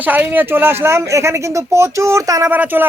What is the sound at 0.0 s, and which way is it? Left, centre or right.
Speech, right.